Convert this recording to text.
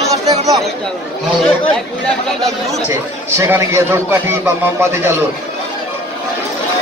সেখানে গিয়ে ধূপকাঠি বা মোমবাতি জ্বালুন।